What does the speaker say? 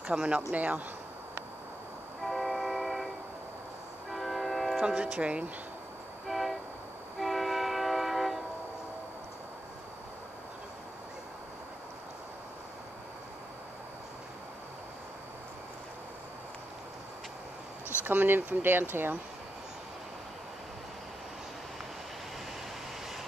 Coming up now. Comes a train. Just coming in from downtown.